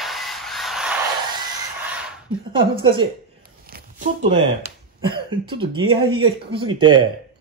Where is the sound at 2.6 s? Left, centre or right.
Centre.